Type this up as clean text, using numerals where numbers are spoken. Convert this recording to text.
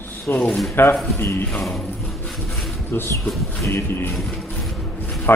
So we have the this would be the